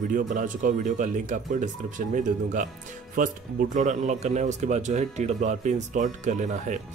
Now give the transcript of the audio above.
Video बना चुका हूँ, वीडियो का लिंक आपको डिस्क्रिप्शन में दे दूंगा। First bootloader unlock करना है, उसके बाद जो है TWRP install कर लेना है।